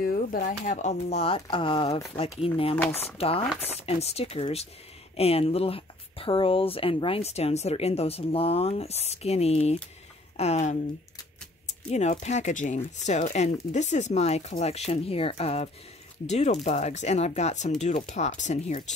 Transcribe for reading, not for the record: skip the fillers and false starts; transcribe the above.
But I have a lot of like enamel dots and stickers and little pearls and rhinestones that are in those long, skinny, you know, packaging. So, and this is my collection here of Doodlebugs, and I've got some Doodle Pops in here